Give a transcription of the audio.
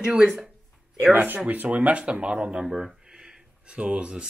Do is we matched the model number. So it was the